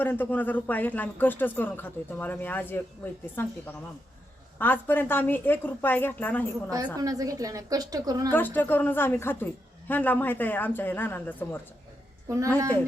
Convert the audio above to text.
पर्यंत कोणाचा रुपया घेतला, आम्ही कष्टच करून खातोय. तुम्हाला मी आज एक वैयक्तिक सांगते बघा मामा, आजपर्यंत आम्ही एक रुपया घेतला नाही कोणाचा. रुपया कोणाचा घेतला नाही, कष्ट करून आम्ही कष्ट करूनच आम्ही खातोय. ह्यांना माहित आहे, आमच्या ह्या लहानांना समोरच्या कुणाला. माहिती आहे.